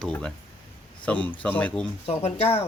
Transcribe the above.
ถูกอะซ่อมไม่คุ้ม 2,900